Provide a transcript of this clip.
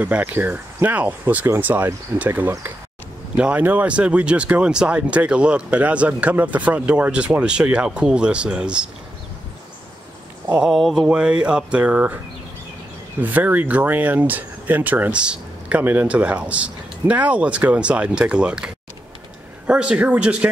Back here. Now, let's go inside and take a look. Now, I know I said we'd just go inside and take a look, but as I'm coming up the front door, I just wanted to show you how cool this is. All the way up there. Very grand entrance coming into the house. Now let's go inside and take a look. All right, so here we just came.